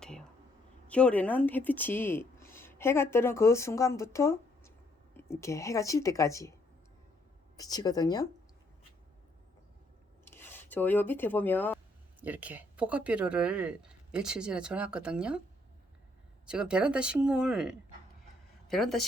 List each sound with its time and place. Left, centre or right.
0.0 s a sound: centre
0.9 s speech: centre
7.5 s speech: centre
10.2 s speech: centre
12.2 s speech: centre
16.5 s speech: centre